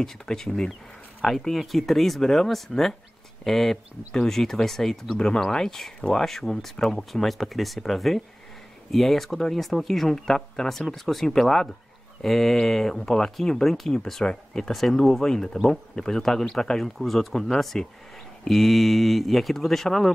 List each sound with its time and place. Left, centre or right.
0.0 s speech: centre
3.7 s speech: centre
4.3 s speech: centre